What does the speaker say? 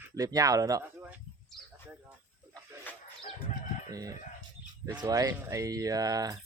เล็บยาวแล้วเนาะ นี่สวยๆไอ้